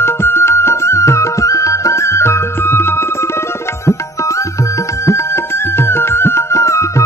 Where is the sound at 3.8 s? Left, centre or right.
Left.